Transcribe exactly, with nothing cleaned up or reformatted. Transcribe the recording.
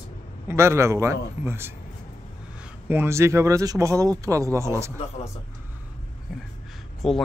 Beriladi ular. Bas. o'ninchi dekabrgacha shu bahoda bo'lib turadi, xudo xohlasa. Xudo xohlasa. Qo'ldan.